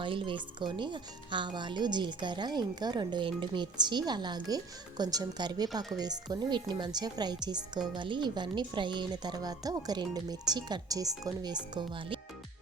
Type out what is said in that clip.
Oil వేసుకొని ఆవాలు, జీలకర్ర, ఇంకా 2 ఎండుమిర్చి, అలాగే కొంచెం కరివేపాకు వేసుకొని వీటిని మంచిగా ఫ్రై చేసుకోవాలి. ఇవన్నీ ఫ్రై అయిన తర్వాత ఒక 2 మిర్చి కట్ చేసుకొని వేసుకోవాలి.